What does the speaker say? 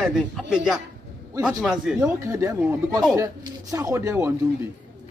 Ayɛ den apagya. Watuma aseɛ. Deɛ wɔka deɛ ɛma wɔn because sɛ Sarkodie wɔ ndwom bi.